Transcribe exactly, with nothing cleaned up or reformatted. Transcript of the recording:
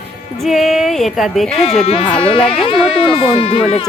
যে এটা দেখে যদি ভালো লাগে, নতুন বন্ধু হলে।